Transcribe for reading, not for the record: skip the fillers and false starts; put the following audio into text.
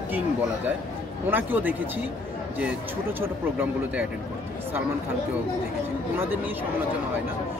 King বলা যায়, ওনাকেও দেখেছি যে ছোট ছোট প্রোগ্রামগুলোতে অ্যাটেন্ড করতে। সালমান খানকেও দেখেছি, ওনাদের নিয়ে সমালোচনা হয় না।